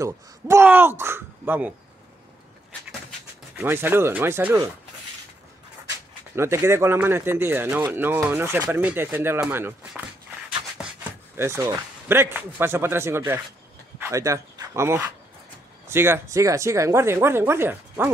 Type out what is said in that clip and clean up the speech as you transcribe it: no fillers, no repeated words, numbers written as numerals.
¡Bok! Vamos. No hay saludo, no hay saludo. No te quedes con la mano extendida, no se permite extender la mano. Eso. Break. Paso para atrás sin golpear. Ahí está. Vamos. Siga, siga, siga. En guardia, en guardia, en guardia. Vamos.